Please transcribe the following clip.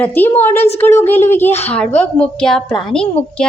ಪ್ರತಿ ಮಾಡೆಲ್ಸ್ಗಳು ಗೆಲುವಿಗೆ hard work ಮುಖ್ಯ, ಪ್ಲಾನಿಂಗ್ ಮುಖ್ಯ.